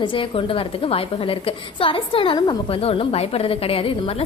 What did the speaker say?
விஜயை கொண்டு வரதுக்கு வாய்ப்புகள் இருக்கு. ஸோ அரெஸ்ட் ஆனாலும் நமக்கு வந்து ஒன்றும் பயப்படுறது கிடையாது. இந்த மாதிரிலாம்.